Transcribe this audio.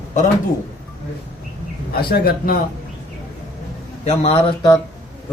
परंतु अशा घटना या महाराष्ट्रात.